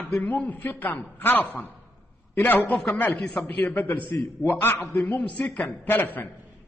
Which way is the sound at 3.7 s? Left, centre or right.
Left.